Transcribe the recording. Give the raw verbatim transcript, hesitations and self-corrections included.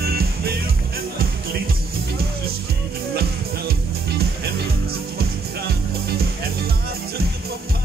Beeld en lang lied. Ze schuren langs het veld en langs het waterkraan en laten de papa.